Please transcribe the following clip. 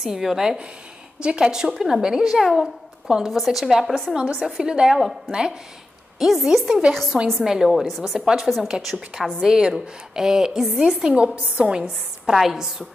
Possível, né? De ketchup na berinjela, quando você estiver aproximando o seu filho dela, né? Existem versões melhores, você pode fazer um ketchup caseiro, existem opções para isso.